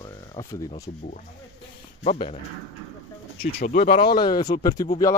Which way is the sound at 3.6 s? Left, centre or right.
Left.